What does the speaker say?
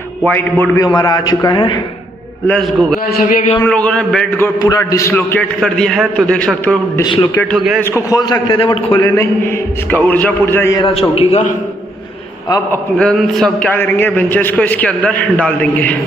White board भी हमारा आ चुका है। Let's go guys. अभी अभी हम लोगों ने बेड को पूरा डिसलोकेट कर दिया है, तो देख सकते हो डिसलोकेट हो गया है। इसको खोल सकते थे बट खोले नहीं। इसका ऊर्जा पुर्जा ये रहा चौकी का। अब अपन सब क्या करेंगे, बेंचेस को इसके अंदर डाल देंगे।